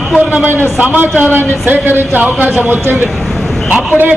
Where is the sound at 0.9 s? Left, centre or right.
Right.